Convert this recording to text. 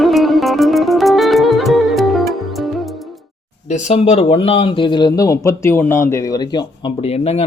December 1ஆம் தேதியிலேருந்து 31ஆம் தேதி வரைக்கும் அப்படி என்னங்க